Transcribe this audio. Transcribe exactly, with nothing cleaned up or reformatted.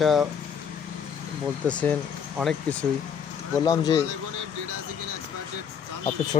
বলতেছেন অনেক কিছুই। বললাম যে আপনি।